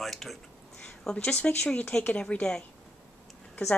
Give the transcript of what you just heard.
Liked it. Well, just make sure you take it every day, because